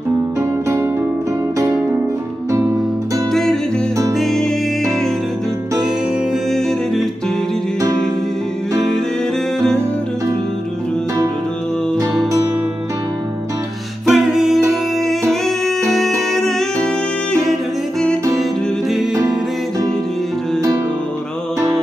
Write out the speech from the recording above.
(no speech)